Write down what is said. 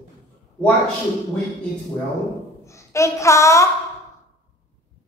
Why should we eat well? Because.